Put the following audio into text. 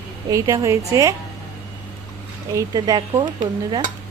এইটা হয়েছে, এইটা দেখো বন্ধুরা।